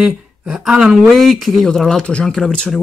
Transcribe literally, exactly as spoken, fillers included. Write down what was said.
Eh, Alan Wake, che io tra l'altro c'ho anche la versione.